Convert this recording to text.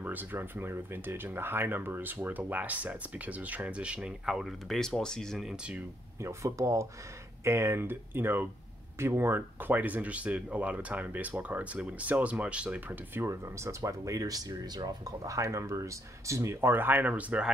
If you're unfamiliar with vintage, and the high numbers were the last sets because it was transitioning out of the baseball season into, you know, football, and, you know, people weren't quite as interested a lot of the time in baseball cards, so they wouldn't sell as much, so they printed fewer of them. So that's why the later series are often called the high numbers, excuse me, are the high numbers, they're high.